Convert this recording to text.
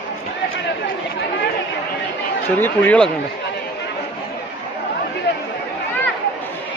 ചെറിയ കുഴികളൊക്കെ ഉണ്ട്.